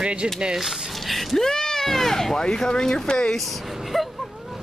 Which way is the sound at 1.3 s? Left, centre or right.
Centre.